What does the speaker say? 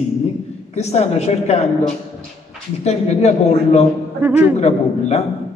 Che stanno cercando il tempio di Apollo giù Crapolla.